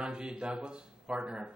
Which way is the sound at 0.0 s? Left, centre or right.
Centre.